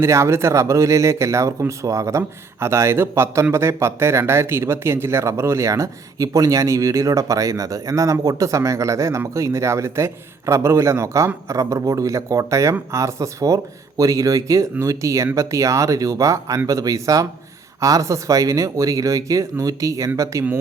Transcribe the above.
ഇന്ന് രാവിലത്തെ റബ്ബർ വിലയിലേക്ക് എല്ലാവർക്കും സ്വാഗതം. അതായത് 19/10/2025 റബ്ബർ വിലയാണ് ഇപ്പോൾ ഞാൻ ഈ വീഡിയോയിലൂടെ പറയുന്നത്. എന്നാൽ നമുക്ക് ഒട്ടും സമയം കളയാതെ നമുക്ക് ഇന്ന് രാവിലത്തെ റബ്ബർ വില നോക്കാം. റബ്ബർ ബോർഡ് വില കോട്ടയം RSS 4 ഒരു കിലോയ്ക്ക് 186 രൂപ 50 പൈസ. RSS 5-ന് ഒരു കിലോയ്ക്ക് 183.